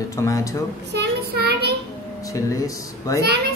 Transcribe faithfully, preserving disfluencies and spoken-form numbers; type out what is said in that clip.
Tomato, Sammy, sorry. Chilies. Why? Sammy.